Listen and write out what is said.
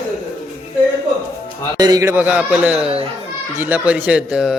तर इकडे बघा आपण जिल्हा परिषद.